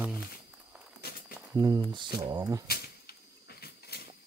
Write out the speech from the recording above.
ໜຶ່ງ ສອງ